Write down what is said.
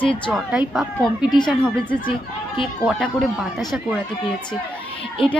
যে জটাই পাক কম্পিটিশান হবে যে কে কটা করে বাতাসা কোড়াতে পেরেছে। এটা।